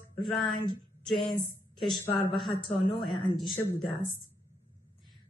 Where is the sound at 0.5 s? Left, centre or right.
Centre.